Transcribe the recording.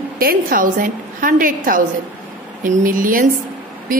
10,000, 100,000. In millions,